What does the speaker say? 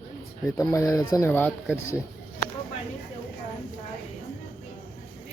એ તમારે છે ને વાત કરશે.